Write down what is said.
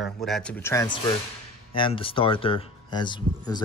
Would have to be transferred, and the starter, as